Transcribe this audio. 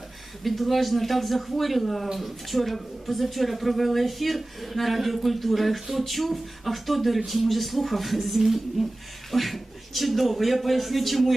Бідолажна так захворіла. Вчора, позавчора провела ефір на Радіо Культура. І хто чув, а хто, до речі, може, слухав. Чудово, я поясню, чому.